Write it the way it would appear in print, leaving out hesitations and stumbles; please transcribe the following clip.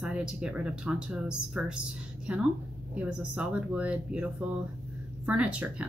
Decided to get rid of Tonto's first kennel. It was a solid wood, beautiful furniture kennel.